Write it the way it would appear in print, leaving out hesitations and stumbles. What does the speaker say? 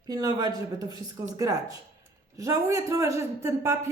Pilnować, żeby to wszystko zgrać. Żałuję trochę, że ten papier